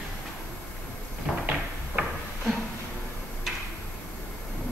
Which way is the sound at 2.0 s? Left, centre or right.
Right.